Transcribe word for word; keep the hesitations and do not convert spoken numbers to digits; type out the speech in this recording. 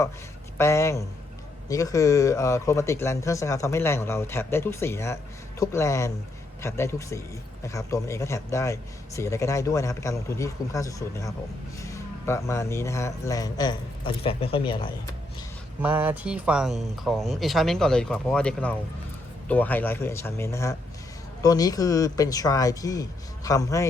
แป้ง นี่ก็คือเอ่อ Chromatic Lantern นะครับทำให้ land ของเรา tap ได้ทุกสีนะฮะทุก land tap ได้ทุกสีนะครับ ตัวมันเองก็ tap ได้สีอะไรก็ได้ด้วยนะครับ เป็นการลงทุนที่คุ้มค่าสุดๆนะครับผม ประมาณนี้นะฮะ land เออ artifact ไม่ค่อยมีอะไร มาที่ฝั่งของ Enchantment ก่อนเลยดีกว่า เพราะว่า deck เราตัวไฮไลท์คือ Enchantment นะฮะ ตัวนี้คือเป็น Shrine ที่ทำให้